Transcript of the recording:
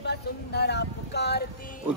Vasundhara पुकारती।